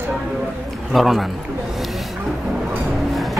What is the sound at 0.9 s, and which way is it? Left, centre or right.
Speech, centre.